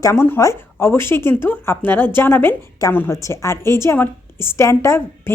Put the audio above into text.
কেমন হয় অবশ্যই কিন্তু আপনারা জানাবেন কেমন হচ্ছে। আর এই যে আমার স্ট্যান্ডটা।